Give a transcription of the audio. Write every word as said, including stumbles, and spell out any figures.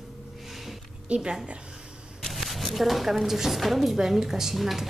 I blender. Dorotka będzie wszystko robić, bo Emilka się na to